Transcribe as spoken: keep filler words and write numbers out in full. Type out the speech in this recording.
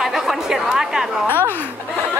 เป็นคนเขียนว่าอากาศร้อน